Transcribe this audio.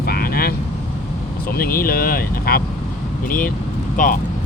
ฝานะ ผสมอย่างนี้เลยนะครับ ทีนี้ก็